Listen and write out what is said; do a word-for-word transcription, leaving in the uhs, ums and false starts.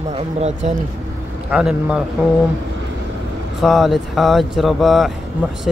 عمرة عن المرحوم خالد حاج رباح محسن.